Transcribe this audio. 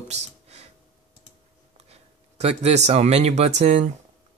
Oops. Click this menu button.